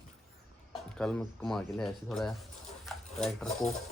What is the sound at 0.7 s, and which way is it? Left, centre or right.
Speech, centre.